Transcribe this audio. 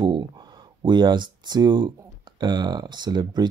We are still celebrating.